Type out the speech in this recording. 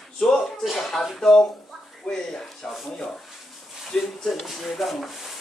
说这个寒冬为小朋友捐赠一些让。